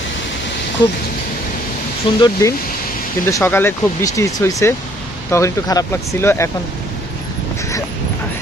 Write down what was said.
খুব সুন্দর দিন, কিন্তু সকালে খুব বৃষ্টি হয়েছে, তখন একটু খারাপ লাগছিল। এখন।